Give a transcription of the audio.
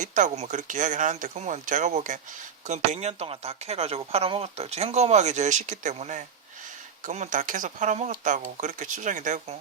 있다고 뭐 그렇게 이야기를 하는데, 그러면 제가 보기엔 그건 100년 동안 다 캐가지고 팔아먹었다. 현금화하기 제일 쉽기 때문에 그러면 다 캐서 팔아먹었다고 그렇게 추정이 되고.